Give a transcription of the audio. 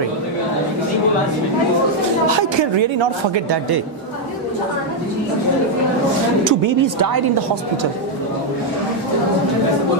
I can really not forget that day. Two babies died in the hospital.